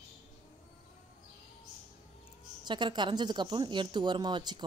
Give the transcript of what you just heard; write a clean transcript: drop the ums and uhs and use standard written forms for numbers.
சர்க்கரை கரைஞ்சதுக்கப்புறம் எடுத்து ஓரமாக வச்சுக்கோங்க.